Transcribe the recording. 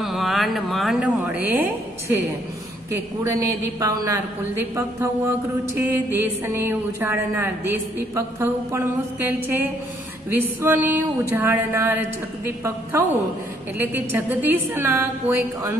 માંડ માંડ મળે છે. કે કુળને દીપાવનાર કુલદીપક થવું અઘરું છે, દેશને ઉજાળનાર દેશદીપક થવું પણ મુશ્કેલ છે, વિશ્વને ઉજાળનાર જગદીપક થવું એટલે કે જગદીશના કોઈક.